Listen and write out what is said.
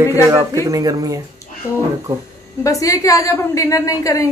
देख रहे हो आप कितनी गर्मी है। तो देखो बस ये कि आज अब हम डिनर नहीं करेंगे।